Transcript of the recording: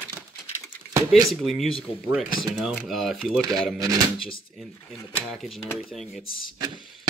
They're basically musical bricks, you know. If you look at them, I mean, just in the package and everything, it's.